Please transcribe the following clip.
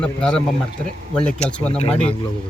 ಪ್ರಾರಂಭ ಮಾಡ್ತಾರೆ. ಒಳ್ಳೆ ಕೆಲಸವನ್ನು ಮಾಡಿ.